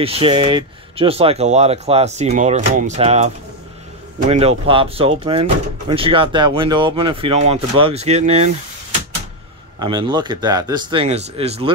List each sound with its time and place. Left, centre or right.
0.0 s speech: centre
4.3 s speech: centre
9.8 s speech: centre